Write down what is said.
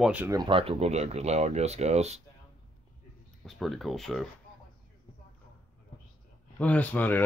Watching Impractical Jokers now, I guess, guys. It's a pretty cool show. Well, that's about it.